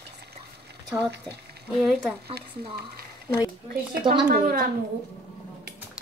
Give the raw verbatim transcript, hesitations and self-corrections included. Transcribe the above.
저어도 돼. 이거 일단 하겠습니다. 글씨 그동안 놀자. 팡팡으로 하면.